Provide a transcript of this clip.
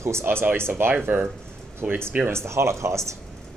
Who's also a survivor who experienced the Holocaust.